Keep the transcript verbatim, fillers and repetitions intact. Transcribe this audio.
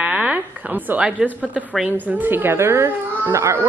Back. Um, so I just put the frames in together and the artwork.